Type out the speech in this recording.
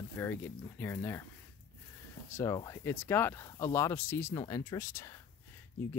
Variegated one here and there. So it's got a lot of seasonal interest. You